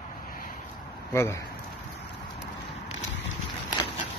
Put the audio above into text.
Gledaj.